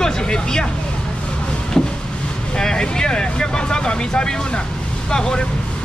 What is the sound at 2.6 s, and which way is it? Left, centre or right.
Speech, centre.